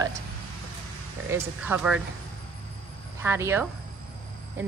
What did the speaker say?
But there is a covered patio in